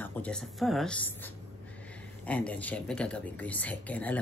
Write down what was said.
Ako dyan sa first. And then, syempre, gagawin ko yung second. Alam